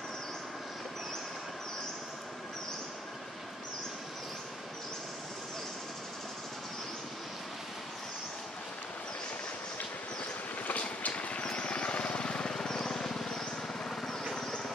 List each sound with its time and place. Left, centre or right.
10.7 s vehicle: left
11.5 s vehicle: left; by 13.4 s centre